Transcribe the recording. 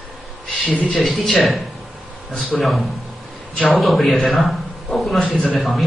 Și zice, știi ce? Îmi spune omul. Zice, am avut o prietenă, o cunoștință de familie,